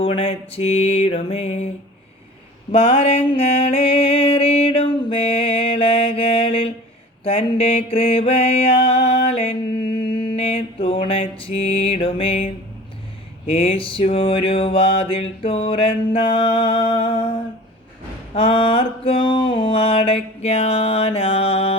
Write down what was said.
തുണച്ചിടുമേ. ഭാരങ്ങളേറിടും വേളകളിൽ തന്റെ കൃപയാൽ എന്നെ തുണച്ചിടുമേ. യേശു ഒരു വാതിൽ തുറന്നാൽ ആർക്കും അടയ്ക്കാനാ.